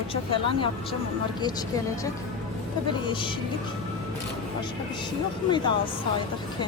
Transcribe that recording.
Poğaça falan yapacağım. Onlar geç gelecek. Da böyle yeşillik. Başka bir şey yok muydu alsaydık ki?